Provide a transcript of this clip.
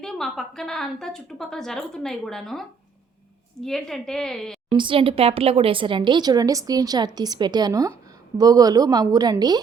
మా పక్కన అంతా చుట్టుపక్కల జరుగుతున్నాయి కూడాను. ఏంటంటే ఇన్సిడెంట్ పేపర్లో కూడా వేశారండి. చూడండి, స్క్రీన్ షాట్ తీసి పెట్టాను. బోగోలు మా ఊరండి.